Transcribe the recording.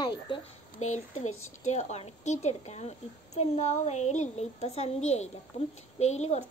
ആയിട്ട് വെയിലത്ത് വെച്ചിട്ട് ഉണക്കിയിട്ടെടുക്കണം. ഇപ്പം എന്താ വെയിലില്ല, ഇപ്പം സന്ധ്യയായില്ല, അപ്പം വെയിൽ കുറച്ച്.